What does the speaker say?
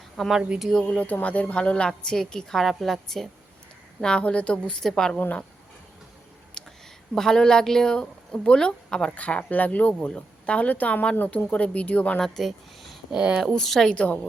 আমার ভিডিওগুলো তোমাদের ভালো লাগছে কি খারাপ লাগছে, না হলে তো বুঝতে পারবো না। ভালো লাগলেও বলো, আবার খারাপ লাগলেও বলো, তাহলে তো আমার নতুন করে ভিডিও বানাতে উৎসাহিত হব।